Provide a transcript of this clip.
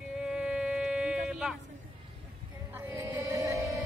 Kela.